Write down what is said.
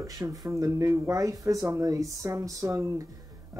From the new wafers on the Samsung.